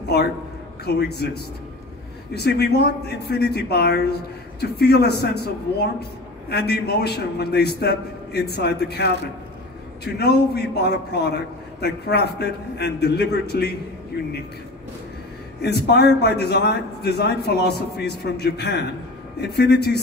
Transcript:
Art coexist. You see, we want Infiniti buyers to feel a sense of warmth and emotion when they step inside the cabin, to know we bought a product that crafted and deliberately unique. Inspired by design philosophies from Japan, Infiniti.